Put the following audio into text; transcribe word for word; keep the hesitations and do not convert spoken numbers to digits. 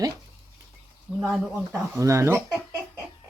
Eh? Unano ang tao. Unano?